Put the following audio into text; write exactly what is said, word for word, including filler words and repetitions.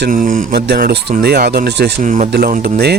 మధ్య నడుస్తుంది. ఆదోని స్టేషన్ మధ్యలో ఉంటుంది.